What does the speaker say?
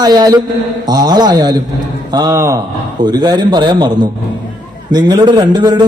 ആയാലും ആളായാലും. ആ, ഒരു കാര്യം പറയാൻ മറന്നു. നിങ്ങളുടെ രണ്ടുപേരുടെ.